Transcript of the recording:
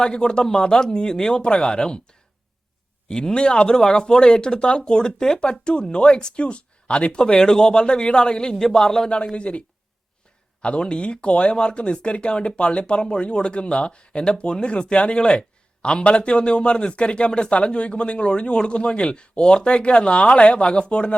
ഉണ്ടാക്കി കൊടുത്ത മത നിയമപ്രകാരം ഇന്ന് അവർ വഖഫ് ബോർഡ് ഏറ്റെടുത്താൽ കൊടുത്തേ പറ്റൂ, നോ എക്സ്ക്യൂസ്. അതിപ്പോ വേണുഗോപാലിന്റെ വീടാണെങ്കിലും ഇന്ത്യൻ പാർലമെന്റ് ആണെങ്കിലും ശരി. അതുകൊണ്ട് ഈ കോയമാർക്ക് നിസ്കരിക്കാൻ വേണ്ടി പള്ളിപ്പറമ്പ് ഒഴിഞ്ഞു കൊടുക്കുന്ന എന്റെ പൊന്ന് ക്രിസ്ത്യാനികളെ, അമ്പലത്തിൽ വന്ന് ഇവന്മാർ നിസ്കരിക്കാൻ വേണ്ടി സ്ഥലം ചോദിക്കുമ്പോൾ നിങ്ങൾ ഒഴിഞ്ഞു കൊടുക്കുന്നെങ്കിൽ ഓർത്തേക്ക്, നാളെ വഖഫ് ബോർഡിന്റെ